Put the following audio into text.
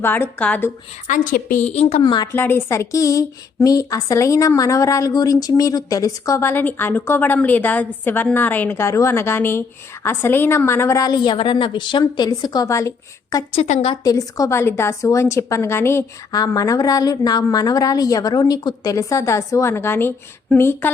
వాడు కాదు అని చెప్పి ఇంకా మాట్లాడేసరికి, మీ అసలైన మనవరాలు గురించి మీరు తెలుసుకోవాలని అనుకోవడం లేదా శివనారాయణ గారు అనగానే, అసలైన మనవరాలు ఎవరన్న విషయం తెలుసుకోవాలి, ఖచ్చితంగా తెలుసుకోవాలి దాసు అని చెప్పనగానే, ఆ మనవరాలు నా మనవరాలు ఎవరో నీకు తెలుసా దాసు అనగానే, మీ